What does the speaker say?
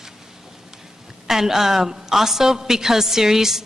And also because Series